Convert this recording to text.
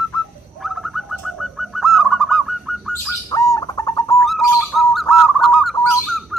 (no speech)